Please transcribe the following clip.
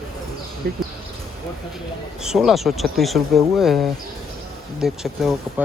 1636 रुपये हुए हैं, देख सकते हो कपास।